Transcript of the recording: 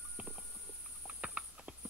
(no speech)